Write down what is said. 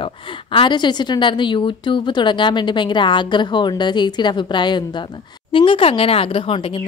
ആരോ ചോദിച്ചിട്ടുണ്ടായിരുന്നു യൂട്യൂബ് തുടങ്ങാൻ വേണ്ടി ഭയങ്കര ആഗ്രഹമുണ്ട്, ചേച്ചിയുടെ അഭിപ്രായം എന്താന്ന്. നിങ്ങൾക്ക് അങ്ങനെ ആഗ്രഹം ഉണ്ടെങ്കിൽ